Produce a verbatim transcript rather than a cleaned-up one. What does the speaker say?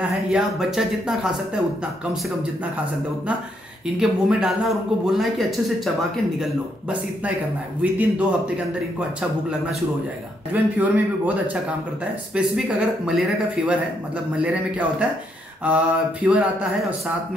है, या बच्चा जितना खा सकता है उतना, कम से कम जितना खा सकता है उतना इनके मुंह में डालना और उनको बोलना है कि अच्छे से चबा के निगल लो, बस इतना ही करना है। विद इन दो हफ्ते के अंदर इनको अच्छा भूख लगना शुरू हो जाएगा। अजवाइन फीवर में भी बहुत अच्छा काम करता है। स्पेसिफिक अगर मलेरिया का फीवर है, मतलब मलेरिया में क्या होता है, फीवर आता है और साथ में।